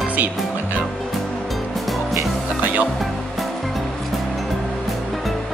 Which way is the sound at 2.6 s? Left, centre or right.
Right.